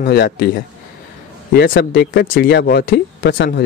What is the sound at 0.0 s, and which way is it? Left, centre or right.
Speech, left.